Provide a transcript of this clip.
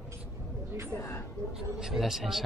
现在山上。